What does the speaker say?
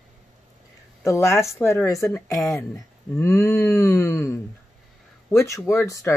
The last letter is an N. N. Which word starts